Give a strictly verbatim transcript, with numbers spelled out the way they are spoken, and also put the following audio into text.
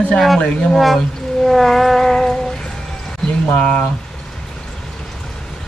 Nó sẽ ăn liền nha mọi người. Nhưng mà.